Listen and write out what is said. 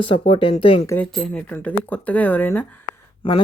Support ఎంతో encourage చేసినట్టు ఉంటుంది. కొత్తగా ఎవరైనా మన